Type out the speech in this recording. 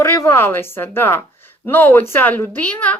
Поривалися, да. Но оця людина.